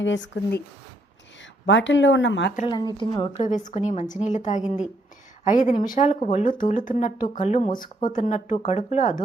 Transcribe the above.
వేసుకుంది. బాటిల్లో ఉన్న మాత్రలన్నింటినీ నోట్లో వేసుకుని మంచినీళ్లు తాగింది. 5 నిమిషాలకు ఒళ్ళు తూలుతున్నట్టు, కళ్ళు మూసుకుపోతున్నట్టు, కడుపులో అదో.